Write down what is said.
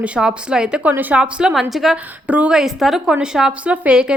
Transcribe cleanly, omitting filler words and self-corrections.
షాప్స్లో అయితే కొన్ని షాప్స్లో మంచిగా ట్రూగా ఇస్తారు, కొన్ని షాప్స్లో ఫేక్.